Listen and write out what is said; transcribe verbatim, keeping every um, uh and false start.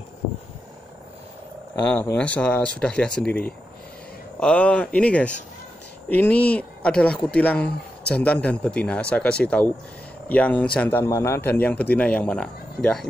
Ah, saya sudah lihat sendiri. Uh, ini guys, ini adalah kutilang jantan dan betina. Saya kasih tahu yang jantan mana dan yang betina yang mana. Ya.